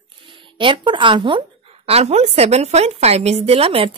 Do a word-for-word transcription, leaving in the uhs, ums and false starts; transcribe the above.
এরপর armhole armhole seven point five inch দিলাম। এর।